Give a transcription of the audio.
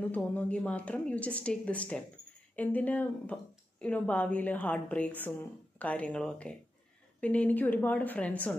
തോന്നുമെങ്കിൽ മാത്രം you just take the step. എന്തിന് ഭാവിയിൽ ഹാർട്ട് ബ്രേക്സും കാര്യങ്ങളുമൊക്കെ. പിന്നെ എനിക്ക് ഒരുപാട് ഫ്രണ്ട്സ് ഉണ്ട്.